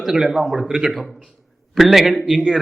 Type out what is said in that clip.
கருத்துக்கள் எல்லாம் உங்களுக்கு இருக்கட்டும். பிள்ளைகள் எங்கே